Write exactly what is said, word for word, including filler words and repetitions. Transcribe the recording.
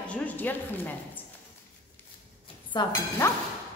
جوج ديال الخمارات. صافي هنا.